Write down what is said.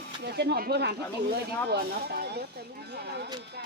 เดี๋ยวฉันหอมโทรถามพี่ติ๋วเลยดีกว่าเนาะ